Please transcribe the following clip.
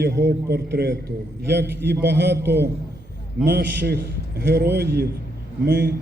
Його портрету. Як і багато наших героїв, ми.